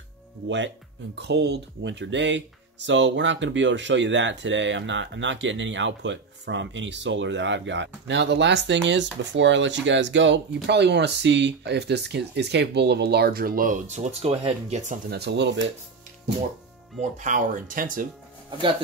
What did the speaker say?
wet and cold winter day. So we're not going to be able to show you that today. I'm not getting any output from any solar that I've got. Now, the last thing is, before I let you guys go, you probably want to see if this is capable of a larger load. So let's go ahead and get something that's a little bit more power intensive. I've got